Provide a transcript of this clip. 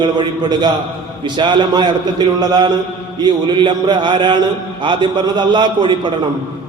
വഴിപ്പെടുക വിശാലമായ അർത്ഥത്തിലുള്ളതാണ്. ഈ ഉലുൽ അംർ ആരാണ്? ആദ്യം പറഞ്ഞത് അള്ളാഹ്ക്ക് വഴിപ്പെടണം.